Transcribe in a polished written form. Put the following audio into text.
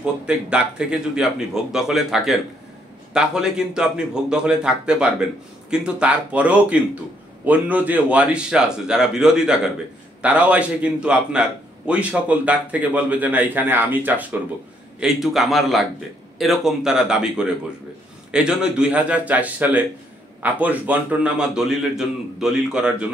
প্রত্যেক দাগ থেকে যদি আপনি ভোগ দখলে থাকেন তাহলে কিন্তু আপনি ভোগ দখলে থাকতে পারবেন, কিন্তু তারপরেও কিন্তু অন্য যে ওয়ারিশরা আছে যারা বিরোধিতা করবে তারাও এসে কিন্তু আপনার ওই সকল দাগ থেকে বলবে যে না, এখানে আমি চাষ করব, এইটুক আমার লাগবে, এরকম তারা দাবি করে বসবে। এই জন্য 2004 সালে আপোষ বন্টননামা দলিল করার জন্য।